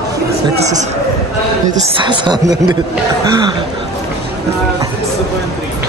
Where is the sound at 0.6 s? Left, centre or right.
Right.